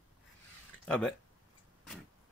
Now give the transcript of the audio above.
Vabbè.